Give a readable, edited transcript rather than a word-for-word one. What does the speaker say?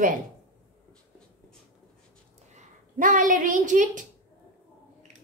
Well. Now I'll arrange it.